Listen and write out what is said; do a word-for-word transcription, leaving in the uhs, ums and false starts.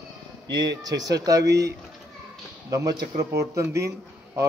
ये छियासठवीं धम्मचक्र प्रवर्तन दिन। और।